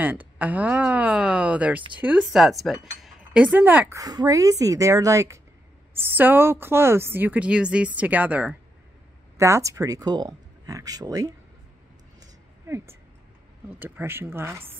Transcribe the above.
Oh, there's two sets, but isn't that crazy? They're like so close. You could use these together. That's pretty cool, actually. All right, little depression glass.